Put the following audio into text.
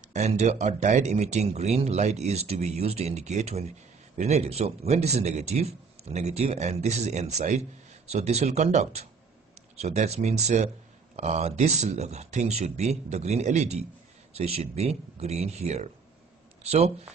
And a diode emitting green light is to be used to indicate when it is negative. So when this is negative, and this is N side, so this will conduct. So that means this thing should be the green LED. So it should be green here. So